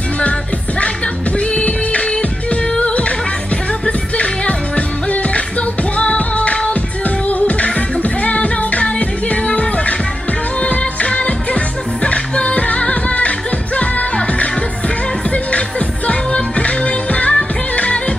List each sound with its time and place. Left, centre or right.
1.5 s music: left
16.5 s music: left